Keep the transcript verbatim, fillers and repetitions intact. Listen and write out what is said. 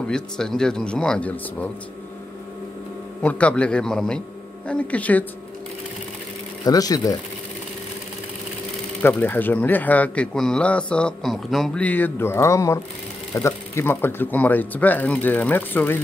بيت عندي هاد المجموعة ديال الصبابط والكابلي غير مرمي، يعني كيشيط علاش يضيع. كابلي حاجة مليحة، كيكون لاصق ومخدوم باليد وعامر. هذا كما قلت لكم راه يتباع عند ميرسوري.